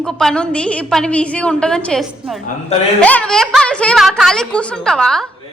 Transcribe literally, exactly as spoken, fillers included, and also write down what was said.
ఇంకో పని ఉంది, ఈ పని ఈజీగా ఉంటుందని చేస్తున్నాడు. అంత లేదు. ఏ, నువ్వేం పని చేయవా? ఖాళీ కూర్చుంటావా?